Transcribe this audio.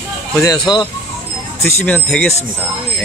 곳에서 드시면 되겠습니다.